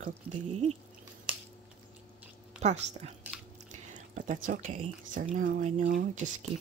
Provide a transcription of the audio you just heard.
Cook the pasta, but that's okay. So now I know, just keep